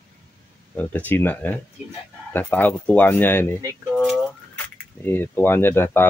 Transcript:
Udah jinak ya. Jinak. Udah tahu tuannya ini. Niko. Ini tuannya udah tahu.